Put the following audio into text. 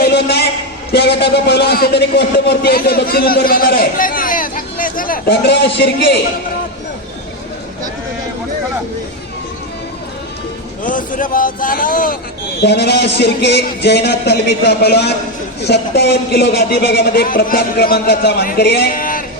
पैलवान नाही, त्या गटाचा पैलवान असेल त्यांनी कस्टमरती यायचं, बक्षीस उत्तर जाणार आहे. धनराज शिर्के. धनराज शिर्के, जैनाथ तालमीचा पैलवान, 57 किलो गादी भागामध्ये प्रथम क्रमांकाचा मानकरी आहे.